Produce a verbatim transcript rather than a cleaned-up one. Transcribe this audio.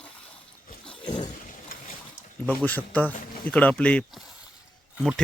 बघू शकता, इकडं आपले मोठे.